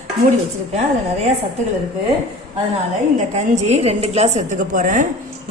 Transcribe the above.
மூடி வச்சுருக்கேன். அதில் நிறையா சத்துக்கள் இருக்குது. அதனால் இந்த கஞ்சி 2 கிளாஸ் எடுத்துக்க போகிறேன்.